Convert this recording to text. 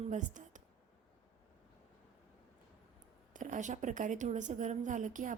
बसतात. तर अशा प्रकारे थोडंसं गरम झालं की.